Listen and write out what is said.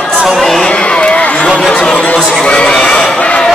성우 1번 매트로 이동하시기 바랍니다.